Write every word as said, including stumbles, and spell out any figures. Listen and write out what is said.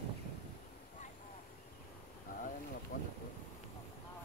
Ah, yang nelpon itu.